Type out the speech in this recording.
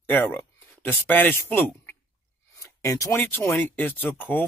era, the Spanish flu. In 2020, it's the